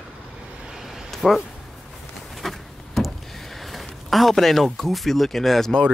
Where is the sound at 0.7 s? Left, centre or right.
Centre.